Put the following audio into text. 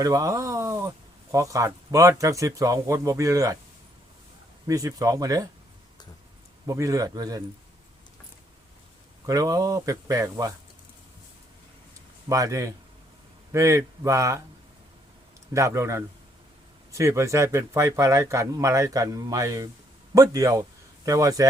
เลยว่าอ้าวคอขาดเบิดทั้ง12คนบ่มีเลือด มี12มาเด้ ครับ บ่มีเลือดว่าซั่นก็เลยว่าอ๋อแปลกๆว่ะบาดนี้ได้ว่าดาบดวงนั้นชี้ไปใช้เป็นไฟพาไลกันมาไลกันไม่เบิดเดียว แต่ว่าแส